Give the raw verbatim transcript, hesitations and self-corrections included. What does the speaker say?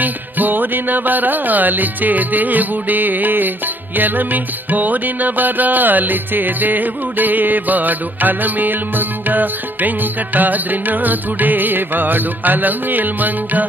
కోరిన వరాలిచే దేవుడే, ఎలమి కోరిన వరాలిచే దేవుడే వాడు అలమేల్మంగ వెంకటాద్రినాథుడే, వాడు అలమేల్మంగ.